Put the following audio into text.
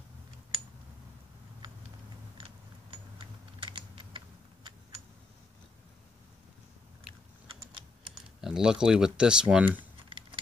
And luckily with this one,